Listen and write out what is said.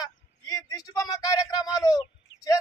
ఈ దిష్టిబొమ్మ కార్యక్రమాలు.